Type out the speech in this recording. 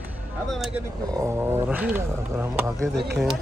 और अगर हम आगे देखें।